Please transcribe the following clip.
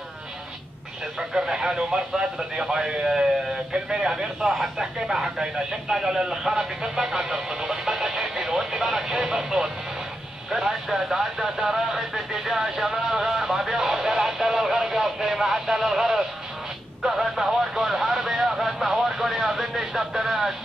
فكرني حاله مرصد بده يبقى كل مين عم يرصد حتحكي ما حكينا، شفنا الخرا في تمك عم نرصد وبس ما شايفينه وانت مالك شايف الصوت. عدت راغب باتجاه شمال غرب عم ياخذ عدى للغرب يا سليم، عدى للغرب. اخذ محوركم الحربي، اخذ محوركم يا بني الشبتنات.